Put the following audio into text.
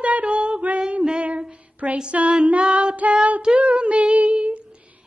That old gray mare? Pray, son, now tell to me.